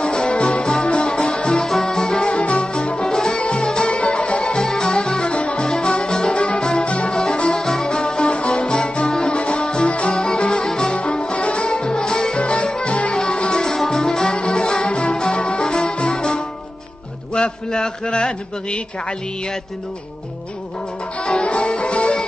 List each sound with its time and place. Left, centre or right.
0.0 s music: left
2.1 s music: left
11.0 s music: left
11.8 s music: centre
17.6 s a man's voice: centre
21.2 s music: left